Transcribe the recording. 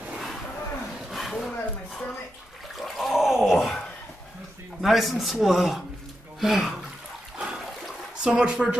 Pulling out of my stomach. Oh, nice and slow. So much for a